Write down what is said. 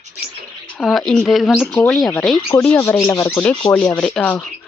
இது வந்து கோழி அவரை, கொடி அவரையில் வரக்கூடிய கோழி அவரை.